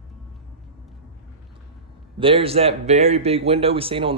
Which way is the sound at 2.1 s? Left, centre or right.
Centre.